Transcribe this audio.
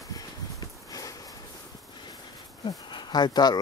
I thought it